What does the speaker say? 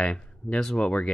Okay, this is what we're getting.